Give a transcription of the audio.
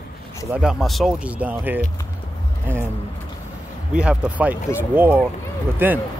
Because I got my soldiers down here, and we have to fight this war within.